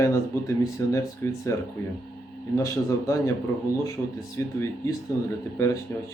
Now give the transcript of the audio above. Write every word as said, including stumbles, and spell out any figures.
Нас бути місіонерською церквою, і наше завдання — проголошувати світові істину для теперішнього.